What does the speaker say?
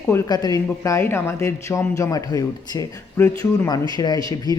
Kolkata rainbow pride আমাদের জমজমাট হয়ে উঠছে। প্রচুর মানুষেরা এসে ভিড়।